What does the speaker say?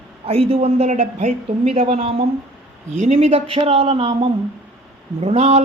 579వ నామం 8 అక్షరాల నామం మృణాల.